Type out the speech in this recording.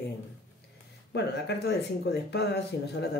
Bueno, la carta del 5 de espadas, y nos habla también.